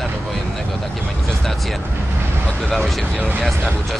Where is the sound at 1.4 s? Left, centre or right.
Centre.